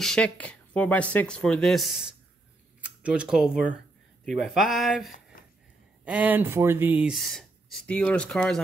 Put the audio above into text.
Schick 4x6 for this George Culver 3x5. And for these Steelers cards,